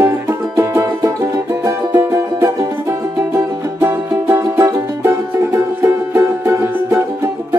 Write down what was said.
Black, que gostam de rap,